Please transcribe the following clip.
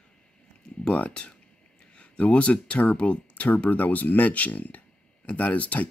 But there was a Terrorbird that was mentioned, and that is